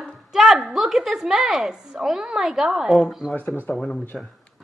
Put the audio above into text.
Dad, look at this mess. Oh my God. Oh, no, este no está bueno, mucha.